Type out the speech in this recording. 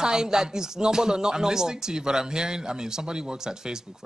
Time that is normal or not normal. I'm listening to you, but I'm hearing, I mean, if somebody works at Facebook, for